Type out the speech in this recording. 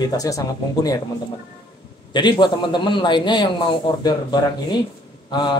Kualitasnya sangat mumpuni ya teman-teman. Jadi buat teman-teman lainnya yang mau order barang ini,